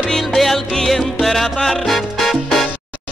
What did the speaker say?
De alguien tratar.